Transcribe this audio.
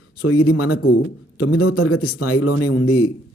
So ఇది మనకు 9వ తరగతి స్థాయిలోనే ఉంది.